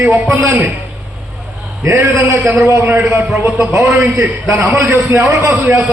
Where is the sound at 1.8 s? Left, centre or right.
Right.